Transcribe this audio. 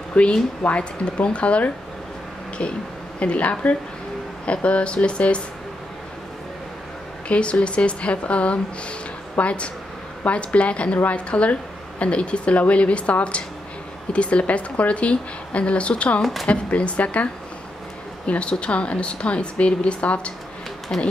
Green, white, and brown color. Okay, and the upper have a shoelaces. Okay, shoelaces have white, black, and red color, and it is very, very soft. It is the best quality. And the sutong have Balenciaga in the sutong, and the sutong is very, very soft. And